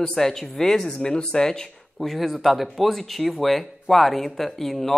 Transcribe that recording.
Menos 7 vezes menos 7, cujo resultado é positivo, é 49.